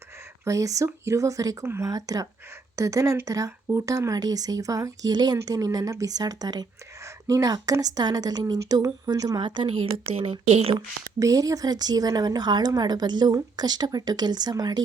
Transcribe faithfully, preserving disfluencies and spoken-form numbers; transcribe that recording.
ವಯಸ್ಸು ಇರುವವರೆಗೂ ಮಾತ್ರ. ತದನಂತರ ಊಟ ಮಾಡಿ ಎಸೆಯುವ ಎಲೆಯಂತೆ ನಿನ್ನನ್ನು ಬಿಸಾಡ್ತಾರೆ. ನಿನ್ನ ಅಕ್ಕನ ಸ್ಥಾನದಲ್ಲಿ ನಿಂತು ಒಂದು ಮಾತನ್ನು ಹೇಳುತ್ತೇನೆ, ಕೇಳು. ಬೇರೆಯವರ ಜೀವನವನ್ನು ಹಾಳು ಮಾಡೋ ಬದಲು ಕಷ್ಟಪಟ್ಟು ಕೆಲಸ ಮಾಡಿ.